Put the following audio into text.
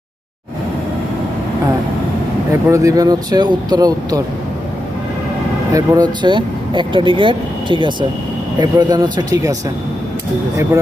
হ্যাঁ, এরপরে দিবেন হচ্ছে উত্তরা উত্তর। এরপরে হচ্ছে একটা টিকিট, ঠিক আছে। এরপরে দেন হচ্ছে ঠিক আছে। এরপরে।